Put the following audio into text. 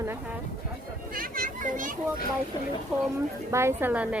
นะคะ เป็นพวกใบสลิคมใบสะระแหน่